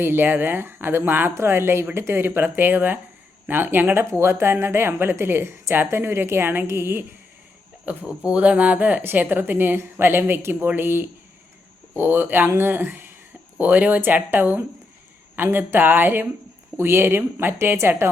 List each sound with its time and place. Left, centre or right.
0.0 s speech: right
4.2 s speech: right
8.0 s speech: right